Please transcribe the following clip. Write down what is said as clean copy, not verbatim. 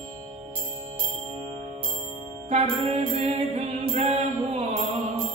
கருதுகின்றவோ.